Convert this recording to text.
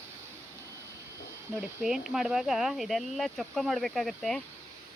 ನೋಡಿ, ಪೇಂಟ್ ಮಾಡುವಾಗ ಇದೆಲ್ಲ ಚೊಕ್ಕ ಮಾಡಬೇಕಾಗತ್ತೆ.